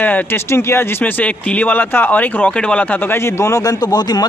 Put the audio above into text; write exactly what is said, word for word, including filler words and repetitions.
Testing किया, जिसमें से एक तीली वाला था और एक रॉकेट वाला था। तो गाइस ये दोनों गन तो बहुत ही मस्त।